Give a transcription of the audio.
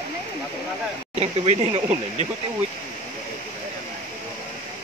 Yang tuwei ni na unay, liwat uwi.